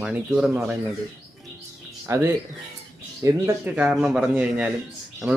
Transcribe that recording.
മണിക്കൂറെന്ന് പറയുന്നത് അത് എന്തൊക്കെ കാരണം പറഞ്ഞു കഴിഞ്ഞാലും നമ്മൾ.